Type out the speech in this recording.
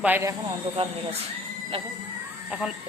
বাইরে এখন অন্ধকার হয়ে গেছে, দেখো এখন।